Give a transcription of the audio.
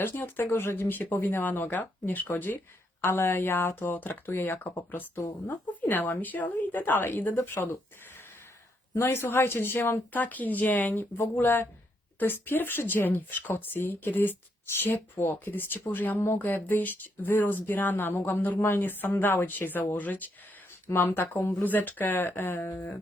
Niezależnie od tego, że mi się powinęła noga, nie szkodzi, ale ja to traktuję jako po prostu, no powinęła mi się, ale idę dalej, idę do przodu. No i słuchajcie, dzisiaj mam taki dzień, w ogóle to jest pierwszy dzień w Szkocji, kiedy jest ciepło, że ja mogę wyjść wyrozbierana, mogłam normalnie sandały dzisiaj założyć. Mam taką bluzeczkę.